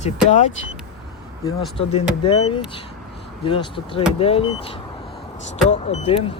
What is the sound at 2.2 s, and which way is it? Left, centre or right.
Speech, centre.